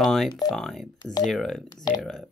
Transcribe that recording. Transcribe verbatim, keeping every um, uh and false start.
Five five zero zero.